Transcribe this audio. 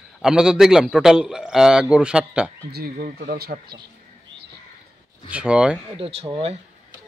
আমরা তো দেখলাম টোটাল গরু 7টা। জি, গরু টোটাল 7টা। 6, এটা 6।